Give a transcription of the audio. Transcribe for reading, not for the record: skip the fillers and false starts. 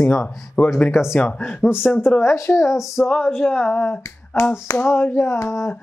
Ó. Eu gosto de brincar assim, ó. No Centro-Oeste é a soja, a soja.